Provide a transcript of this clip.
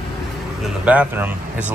And then the bathroom is a